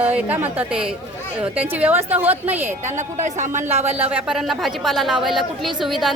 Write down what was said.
काय म्हणतात ते, त्यांची व्यवस्था होत नाही आहे. त्यांना कुठं सामान लावायला, व्यापाऱ्यांना भाजीपाला लावायला कुठलीही सुविधा.